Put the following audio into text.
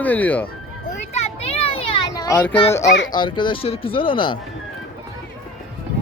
Veriyor. Arkadaşları kızar ona.